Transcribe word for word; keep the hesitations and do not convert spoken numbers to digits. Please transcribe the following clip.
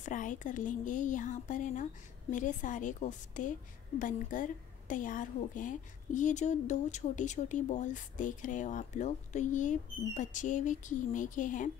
Fry कर लेंगे। यहाँ पर है ना मेरे सारे कोफ्ते बनकर तैयार हो गए हैं। ये जो दो छोटी छोटी बॉल्स देख रहे हो आप लोग, तो ये बचे हुए कीमे के हैं।